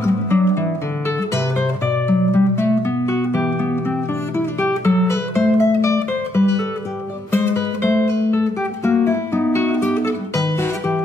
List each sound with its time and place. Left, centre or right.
0.0 s music: left
2.0 s music: left
7.3 s guitar: left
10.0 s music: left